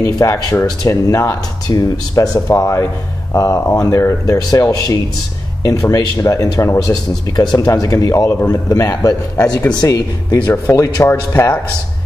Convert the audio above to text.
Manufacturers tend not to specify on their sales sheets information about internal resistance, because sometimes it can be all over the map. But as you can see, these are fully charged packs.